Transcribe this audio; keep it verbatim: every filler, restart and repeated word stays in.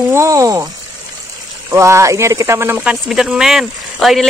Ungu. Wah, ini ada kita menemukan Spiderman. Wah, ini.